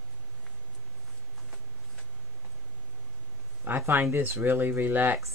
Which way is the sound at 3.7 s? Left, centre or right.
Right.